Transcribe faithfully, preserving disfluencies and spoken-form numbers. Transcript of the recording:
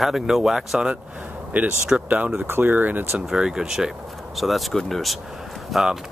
Having no wax on it, it is stripped down to the clear and it's in very good shape. So that's good news. Um,